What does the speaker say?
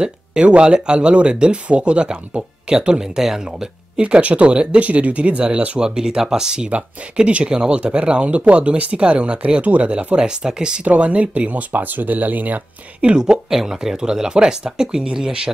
È uguale al valore del fuoco da campo, che attualmente è a 9. Il cacciatore decide di utilizzare la sua abilità passiva, che dice che una volta per round può addomesticare una creatura della foresta che si trova nel primo spazio della linea. Il lupo è una creatura della foresta e quindi riesce